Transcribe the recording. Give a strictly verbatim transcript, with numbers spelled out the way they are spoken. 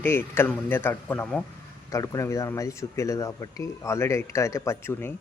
అంటే ఇటుకలు ముందే తడుపుకున్నాము. తడుకునే విధానం అయితే చూపించలేదు కాబట్టి ఆల్రెడీ ఇటుకలు అయితే పచ్చి ఉన్నాయి.